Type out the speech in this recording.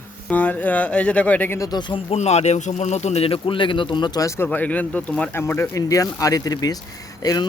আর এই যে দেখো, এটা কিন্তু তো সম্পূর্ণ আড়ি এবং সম্পূর্ণ নতুন, যেটা খুললে কিন্তু তোমরা চয়েস করবা। এগুলো কিন্তু তোমার এমব্রয়ডারি ইন্ডিয়ান আড়ি থ্রি পিস। এগুলো।